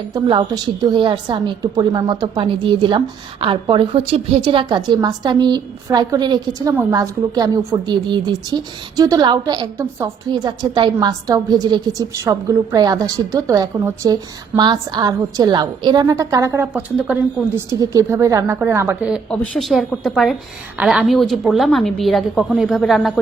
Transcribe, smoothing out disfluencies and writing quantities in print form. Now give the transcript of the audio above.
একদম লাউটা সিদ্ধ হয়ে আসছে, আমি একটু পরিমাণ মতো পানি দিয়ে দিলাম। আর পরে হচ্ছে ভেজে রাখা যে মাছটা আমি ফ্রাই করে রেখেছিলাম ওই মাছগুলোকে আমি উপর দিয়ে দিয়ে দিচ্ছি। যেহেতু লাউটা একদম সফট হয়ে যাচ্ছে তাই মাছটাও ভেজে রেখেছি, সবগুলো প্রায় আধা সিদ্ধ। তো এখন হচ্ছে মাছ আর হচ্ছে লাউ। এই রান্নাটা কারা কারা পছন্দ করেন, কোন ডিস্ট্রিক্টে কীভাবে রান্না করেন আমাকে অবশ্যই শেয়ার করতে পারেন। আর আমি ওই যে বললাম আমি বিয়ের আগে কখনো এভাবে রান্না করি।